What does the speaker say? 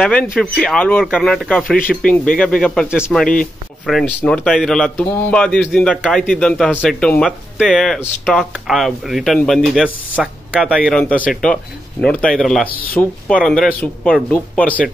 750 all over Karnataka free shipping. ಬೇಗ ಬೇಗ purchase ಮಾಡಿ. ಫ್ರೆಂಡ್ಸ್, ನೋಡ್ತಾ ಇದ್ದೀರಲ್ಲ, ತುಂಬಾ ದಿವಸದಿಂದ ಕಾಯ್ತಿದ್ದಂತಹ ಸೆಟ್ಟು ಮತ್ತೆ ಸ್ಟಾಕ್ ರಿಟರ್ನ್ ಬಂದಿದೆ. ಸಖತ್ತಾಗಿರುವಂಥ ಸೆಟ್ಟು ನೋಡ್ತಾ ಇದ್ರಲ್ಲ, ಸೂಪರ್ ಅಂದ್ರೆ super duper set.